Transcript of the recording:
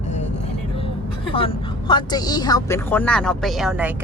เออ ฮ้อน ฮ้อนจะอี้ เฮาเป๋นคนน่าน เฮาไปแอ่วไหนก